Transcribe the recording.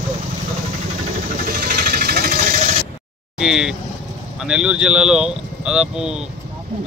మన నెల్లూరు జిల్లాలో దాదాపు